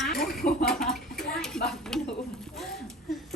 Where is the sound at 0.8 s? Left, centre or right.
Centre.